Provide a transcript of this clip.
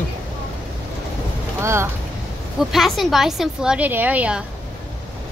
Ugh. We're passing by some flooded area.